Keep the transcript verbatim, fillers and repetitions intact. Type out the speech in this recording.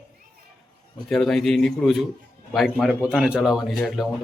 અત્યારે તો અહીંથી નીકળું છું. બાઇક મારે પોતાને ચલાવવાની છે, એટલે હું.